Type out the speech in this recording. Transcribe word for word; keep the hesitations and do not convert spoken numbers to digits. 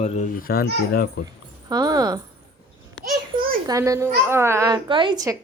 હજી શાંતિ રાખો. હા, કાનાનું આ કઈ છે?